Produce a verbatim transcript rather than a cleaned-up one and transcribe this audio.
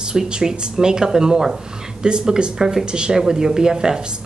Sweet treats, makeup, and more. This book is perfect to share with your B F Fs.